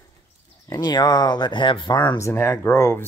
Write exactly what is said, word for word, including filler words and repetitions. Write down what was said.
And ye all that have farms and have groves.